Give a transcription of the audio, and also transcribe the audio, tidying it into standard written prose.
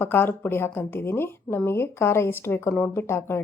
ಖಾರದ ಪುಡಿ ಹಾಕಂತಿದ್ದೀನಿ. ನಮಗೆ ಖಾರ ಎಷ್ಟು ಬೇಕೋ ನೋಡಿಬಿಟ್ಟು ಹಾಕೊಳ್ಳಿ.